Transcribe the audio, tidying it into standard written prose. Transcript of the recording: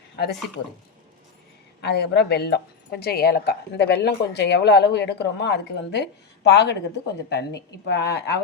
அரிசி பொரி, அதுக்கப்புறம் வெல்லம், கொஞ்சம் ஏலக்காய். இந்த வெல்லம் கொஞ்சம் எவ்வளோ அளவு எடுக்கிறோமோ அதுக்கு வந்து பாகு எடுக்கிறதுக்கு கொஞ்சம் தண்ணி. இப்போ.